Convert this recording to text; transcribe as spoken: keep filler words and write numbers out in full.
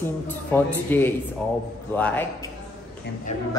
For today is all black and everybody.